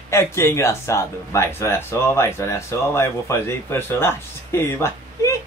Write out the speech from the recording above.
É que é engraçado. Mas olha só, mas olha só, mas eu vou fazer personagem, vai.